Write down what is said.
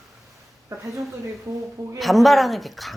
그러니까 대중들이 보기에는 반발하는 게